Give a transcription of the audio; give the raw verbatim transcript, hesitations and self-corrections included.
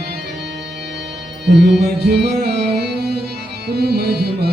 रुमझुमा रुमझुमा.